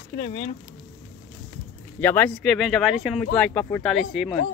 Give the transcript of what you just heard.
Inscrevendo. Já vai se inscrevendo, já vai deixando muito like pra fortalecer, mano.